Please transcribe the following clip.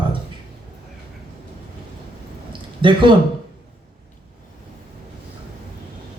দেখুন।